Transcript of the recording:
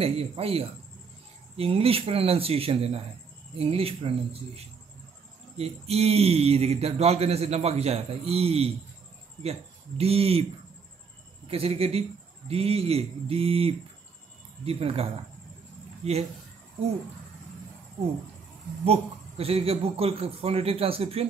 ये fire. English pronunciation देना है, इंग्लिश प्रोनाउंसिएशन। ये ई, ये देखिए डॉल करने से लंबा खींचा जाता है ई, ठीक है। डीप, कैसे लिखे डीप, डी, ये डीप, डीप में गहरा। ये है उ, बुक, कैसे लिखे बुक को फोनेटिक ट्रांसक्रिप्शन।